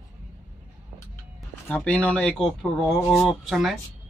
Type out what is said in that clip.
यहाँ पे इन्होंने एक और ऑप्शन है।